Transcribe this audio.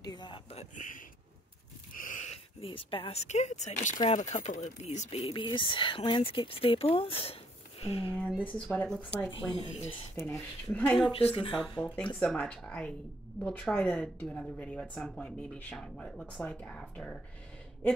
Do that, but these baskets, I just grab a couple of these babies, landscape staples. And this is what it looks like when it is finished. I hope this was helpful. Thanks so much. I will try to do another video at some point, maybe showing what it looks like after.